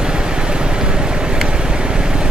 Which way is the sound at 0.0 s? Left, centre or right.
Right.